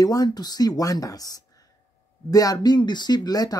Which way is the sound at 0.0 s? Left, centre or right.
Left.